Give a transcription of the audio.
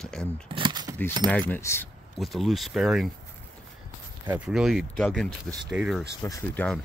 And these magnets with the loose bearing have really dug into the stator, especially down